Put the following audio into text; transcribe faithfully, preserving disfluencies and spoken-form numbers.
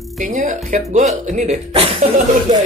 Kayaknya head gue ini deh. Udah.